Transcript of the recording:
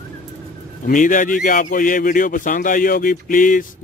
उम्मीद है जी कि आपको ये वीडियो पसंद आई होगी। प्लीज़।